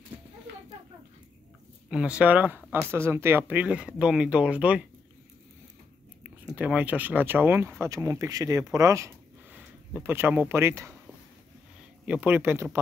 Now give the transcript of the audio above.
Bună seara, astăzi 1 aprilie 2022. Suntem aici și la Ceaun, facem un pic și de iepuraj. După ce am opărit iepurii pentru